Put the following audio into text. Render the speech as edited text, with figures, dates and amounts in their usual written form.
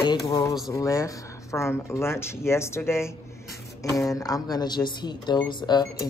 Egg rolls left from lunch yesterday, and I'm gonna just heat those up and